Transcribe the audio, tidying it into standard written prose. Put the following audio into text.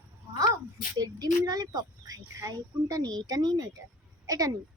Wow, ভূতের ডিম lollipop খাই খাই। কোনটা নেই? এটা নিই না এটা, এটা নিই।